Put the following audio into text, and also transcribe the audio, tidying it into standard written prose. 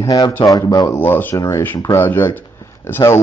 Have talked about with the Lost Generation Project is how